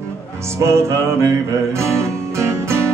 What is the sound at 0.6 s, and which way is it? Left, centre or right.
Music, right.